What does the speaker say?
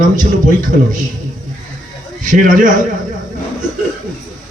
নাম ছিল বৈখানস। সেই রাজা।